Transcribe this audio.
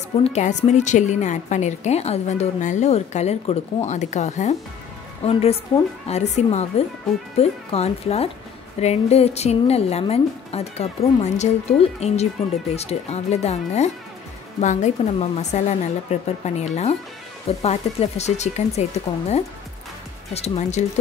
Spoon Kashmiri சில்லின்னு add பண்ணியிருக்கேன். அது வந்து ஒரு நல்ல ஒரு கலர் கொடுக்கும், அதுக்காக. 1.5 ஸ்பூன் அரிசி மாவு, உப்பு, கார்ன்ஃப்ளவர், 2 சின்ன லெமன், அதுக்கப்புறம் மஞ்சள் தூள், இஞ்சி பூண்டு பேஸ்ட்டு, அவ்வளோதாங்க. வாங்க இப்போ நம்ம மசாலா நல்லா ப்ரிப்பேர் பண்ணிடலாம். ஒரு பாத்திரத்தில் ஃபஸ்ட்டு சிக்கன் சேர்த்துக்கோங்க. ஃபஸ்ட்டு மஞ்சள் தூள்.